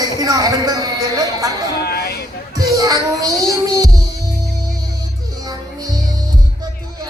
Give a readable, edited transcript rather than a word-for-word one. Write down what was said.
พี่น้องเป็นเบิ่งเดินเลยตัด เที่ยงมีมี เที่ยงมีก็เที่ย